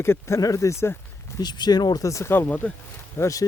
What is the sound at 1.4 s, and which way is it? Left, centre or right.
Speech, left.